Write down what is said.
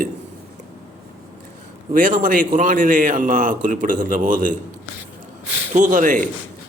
வேதமறை குரானிலே அல்லாஹ் குறிப்பிடுகின்ற போது, தூதரே,